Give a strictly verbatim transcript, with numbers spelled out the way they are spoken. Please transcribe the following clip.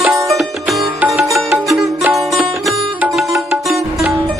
(no speech)